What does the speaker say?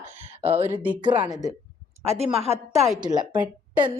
ഒരു ദിക്റാണിത്. അതിമഹത്തായിട്ടുള്ള പെട്ടെന്ന്.